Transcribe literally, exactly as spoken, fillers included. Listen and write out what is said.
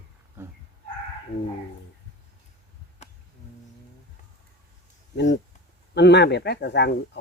อืม มันมันมาแบบแรกก็สร้าง.